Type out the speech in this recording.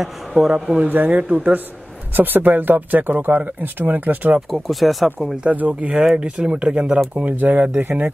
और आपको मिल जाएंगे ट्वीटर्स। सबसे पहले तो आप चेक करो कार का इंस्ट्रूमेंट क्लस्टर, आपको कुछ ऐसा आपको मिलता है जो कि है डिजिटल मीटर के अंदर आपको मिल जाएगा देखने।